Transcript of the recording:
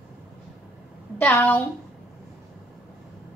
Down.